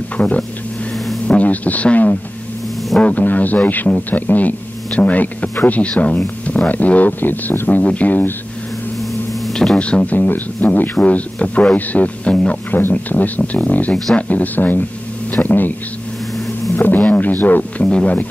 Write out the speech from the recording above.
Product. We use the same organizational technique to make a pretty song like the Orchids as we would use to do something which was abrasive and not pleasant to listen to. We use exactly the same techniques, but the end result can be radically